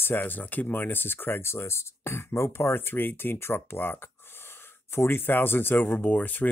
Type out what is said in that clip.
Says, now keep in mind this is Craigslist. Mopar 318 truck block, 40 thousandths overbore, 3.